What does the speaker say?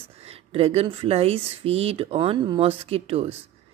Dragonflies feed on mosquitoes.